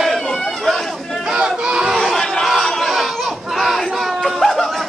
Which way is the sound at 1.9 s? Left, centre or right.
Centre.